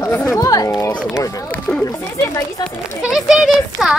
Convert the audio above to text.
すごい。おー、すごいね。先生、渚先生。先生ですか？